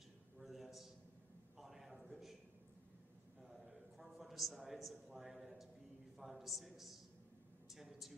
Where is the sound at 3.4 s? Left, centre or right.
Centre.